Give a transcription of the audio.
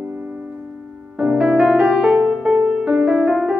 (no speech)